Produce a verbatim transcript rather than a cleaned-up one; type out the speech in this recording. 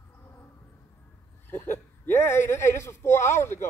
Yeah, hey, hey, this was four hours ago.